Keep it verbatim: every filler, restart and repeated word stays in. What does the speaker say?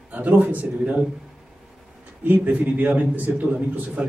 Atrofia cerebral y definitivamente, ¿cierto?, la microcefalia.